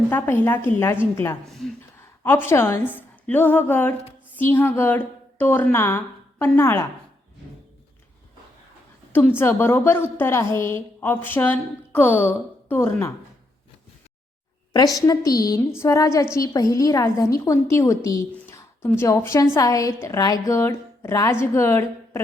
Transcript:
कोणता पहिला किल्ला जिंकला? ऑप्शन्स: लोहगड, सिंहगड, तोरणा, पन्हाळा. तुमचं बरोबर उत्तर आहे ऑप्शन क, तोरणा. प्रश्न 3, स्वराज्याची पहिली राजधानी कोणती होती? तुमचे ऑप्शन्स आहेत रायगड, राजगड.